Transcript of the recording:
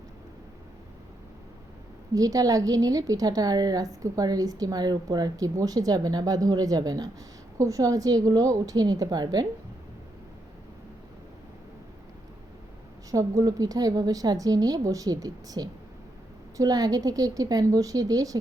ঘিটা লাগিয়ে নিলে পিঠাটা আর রাইস কুকারের স্টিমারের উপর আর কি বসে যাবে না বা ধরে যাবে না, খুব সহজে এগুলো উঠিয়ে নিতে পারবেন। সবগুলো পিঠা এভাবে সাজিয়ে নিয়ে বসিয়ে দিচ্ছি। চুলা আগে থেকে একটি প্যান বসিয়ে দিয়ে।